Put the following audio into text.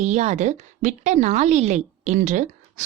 செய்யாது விட்ட நாள் இல்லை என்று.